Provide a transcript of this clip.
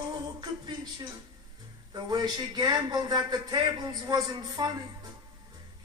Capisce? The way she gambled at the tables wasn't funny.